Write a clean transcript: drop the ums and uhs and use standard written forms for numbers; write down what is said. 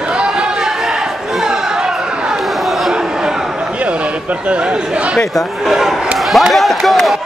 Io avrei reperto. Meta. Vai Marco!